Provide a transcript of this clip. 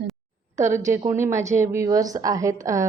तर जे कोणी माझे व्ह्युअर्स आहेत.